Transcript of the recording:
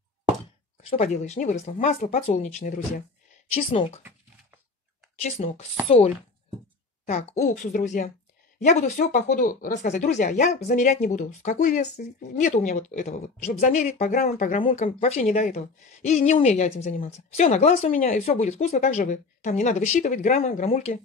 Что поделаешь, не выросло. Масло подсолнечное, друзья. Чеснок. Чеснок, соль. Так, уксус, друзья. Я буду все по ходу рассказывать. Друзья, я замерять не буду. Какой вес? Нет у меня вот этого вот, чтобы замерить по граммам, по граммулькам. Вообще не до этого. И не умею я этим заниматься. Все на глаз у меня, и все будет вкусно, так же вы. Там не надо высчитывать граммы, граммульки.